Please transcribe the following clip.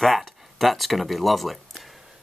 That's going to be lovely.